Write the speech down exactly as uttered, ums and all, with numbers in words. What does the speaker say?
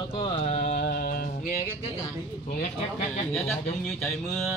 Có uh, nghe gắt gắt à. Gắt gắt gắt gắt gắt giống như trời mưa.